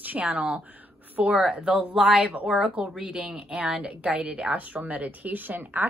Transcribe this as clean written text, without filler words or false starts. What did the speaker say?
Channel for the live oracle reading and guided astral meditation.